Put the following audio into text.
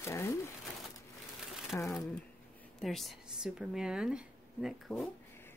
Done. There's Superman. Isn't that cool?